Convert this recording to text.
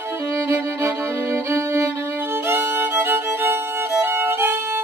(no speech)